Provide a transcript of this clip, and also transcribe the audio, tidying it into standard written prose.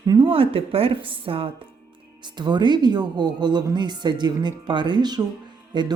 Ну а тепер в сад. Створив його головний садівник Парижу.